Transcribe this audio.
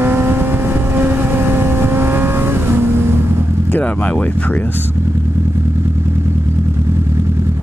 Get out of my way, Prius.